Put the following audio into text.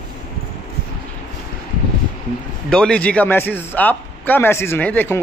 डोली जी का मैसेज, आपका मैसेज नहीं देखूंगा।